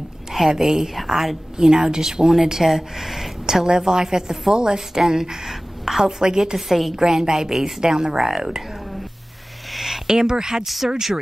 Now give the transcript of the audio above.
Heavy. I just wanted to live life at the fullest and hopefully get to see grandbabies down the road. Amber had surgery.